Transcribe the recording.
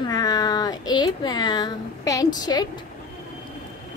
A pant shirt.